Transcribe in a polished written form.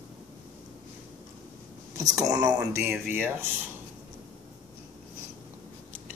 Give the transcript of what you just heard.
What's going on, DNVF?